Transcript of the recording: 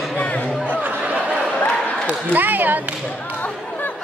Dayon.